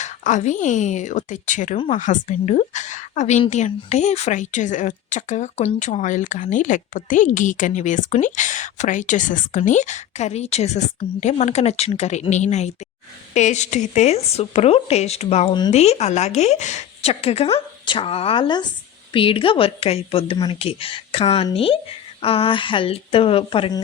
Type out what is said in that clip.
అవి తెచ్చారు మా హస్బెండ్. అవి ఏంటి అంటే ఫ్రై చేసే చక్కగా కొంచెం ఆయిల్ కానీ లేకపోతే గీ కానీ వేసుకుని ఫ్రై చేసేసుకుని కర్రీ చేసేసుకుంటే మనకు నచ్చిన కర్రీ. నేనైతే టేస్ట్ అయితే సూపరు, టేస్ట్ బాగుంది. అలాగే చక్కగా చాలా స్పీడ్గా వర్క్ అయిపోద్ది మనకి. కానీ హెల్త్ పరంగా.